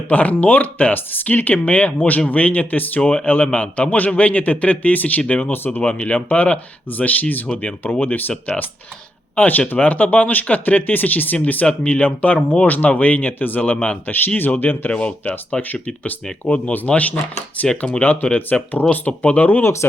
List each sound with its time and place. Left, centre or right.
0.1 s speech: left
3.0 s speech: centre; by 11.3 s left
11.6 s speech: left
13.7 s speech: left
14.1 s speech: left
14.9 s speech: left